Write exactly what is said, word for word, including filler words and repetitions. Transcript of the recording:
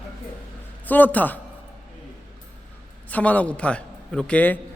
소나타 삼일구팔 이렇게.